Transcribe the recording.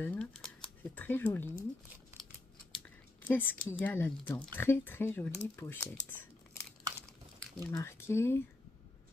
C'est très joli. Qu'est-ce qu'il y a là-dedans? Très très jolie pochette. Il est marqué.